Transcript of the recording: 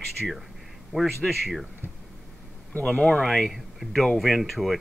Year. Where's this year? Well, the more I dove into it,